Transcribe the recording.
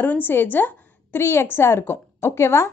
Arun's age 3xாக இருக்கும். ஓகேவா?